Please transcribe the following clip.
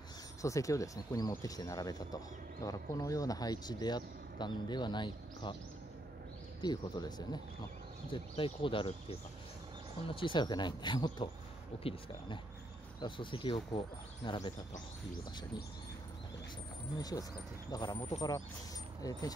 礎石をですね、ここに持ってきて並べたと。だからこのような配置であったんではないかっていうことですよね。まあ、絶対こうであるっていうか、こんな小さいわけないんで、もっと大きいですからね。だから礎石をこう並べたという場所になりました。この石を使って、だから元から、天